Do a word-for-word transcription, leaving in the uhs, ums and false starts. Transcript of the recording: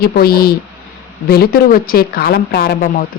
పోయి వెలుతురు వచ్చే కాలం ప్రారంభమవుతుంది.